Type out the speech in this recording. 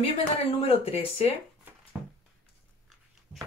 También me dan el número 13.